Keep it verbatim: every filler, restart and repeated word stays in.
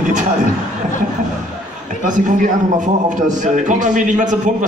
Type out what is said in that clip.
Gitarre. Basti, komm, geh einfach mal vor auf das. Ja, wir kommen irgendwie nicht mehr zum Punkt, was.